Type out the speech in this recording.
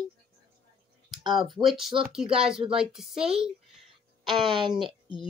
of which look you guys would like to see. And